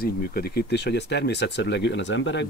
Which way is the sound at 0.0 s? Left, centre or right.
Left.